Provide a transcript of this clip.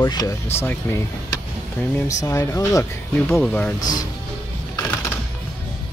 Porsche, just like me. Premium side. Oh look, new boulevards.